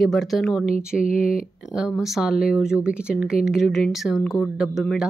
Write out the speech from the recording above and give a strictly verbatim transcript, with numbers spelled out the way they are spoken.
ये बर्तन और नीचे ये आ, मसाले और जो भी किचन के इंग्रेडिएंट्स हैं उनको डब्बे में डाल।